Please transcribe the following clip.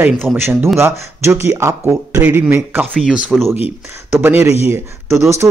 Information दूंगा जो कि आपको ट्रेडिंग में काफ़ी यूजफुल होगी, तो बने रहिए। तो दोस्तों,